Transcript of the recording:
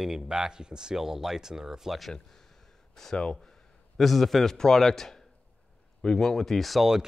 Leaning back, you can see all the lights in the reflection. So this is the finished product. We went with the solid